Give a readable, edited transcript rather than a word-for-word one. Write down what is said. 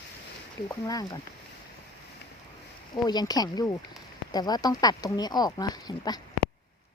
ดูข้างล่างก่อน โอ้ยังแข็งอยู่ แต่ว่าต้องตัดตรงนี้ออกนะ เห็นปะ